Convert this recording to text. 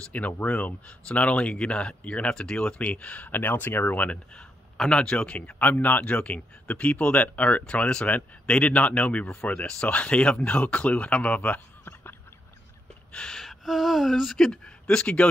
In a room. So not only are you gonna have to deal with me announcing everyone, and I'm not joking. I'm not joking. The people that are throwing this event, they did not know me before this, so they have no clue what I'm about. Oh, this could go.